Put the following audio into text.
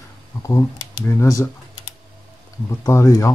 نقوم بنزع البطارية.